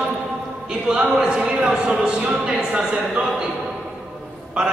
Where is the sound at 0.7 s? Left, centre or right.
Centre.